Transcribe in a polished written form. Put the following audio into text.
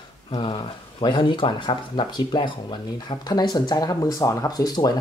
ไว้เท่านี้ก่อนนะครับสำหรับคลิปแรกของวันนี้นะครับถ้าไหนสนใจนะครับมือสองนะครับสวยๆ